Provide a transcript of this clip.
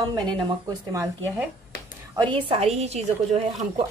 मैंने नमक को इस्तेमाल किया है। और ये सारी ही चीज़ों को जो है हमको